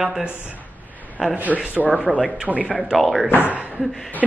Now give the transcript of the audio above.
Got this at a thrift store for like $25.